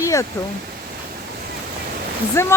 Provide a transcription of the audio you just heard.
Нету. Зима.